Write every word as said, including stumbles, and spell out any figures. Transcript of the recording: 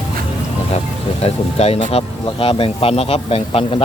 นะครับเผื่อใครสนใจนะครับ ราคาแบ่งปันนะครับ แบ่งปันกันได้